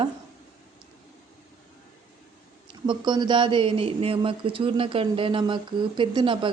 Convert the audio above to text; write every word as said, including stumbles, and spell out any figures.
ಬೊಕ್ಕ ಉಂದು ದಾದೆ ನಮಕ್ ಚೂರ್ಣ ಕಂಡೆ ನಮಕ್ ಪೆದ್ದುನಪಗ.